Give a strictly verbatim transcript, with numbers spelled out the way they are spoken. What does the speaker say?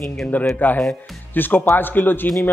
के अंदर रहता है, जिसको पाँच किलो चीनी में।